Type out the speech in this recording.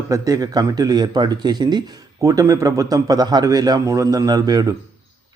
ప్రత్యేక కమిటీలు ఏర్పాటు చేసింది. కూటమి ప్రభుత్వం 16,347.